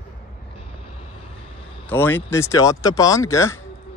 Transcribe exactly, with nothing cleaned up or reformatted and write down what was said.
Da hinten ist die Autobahn, gell?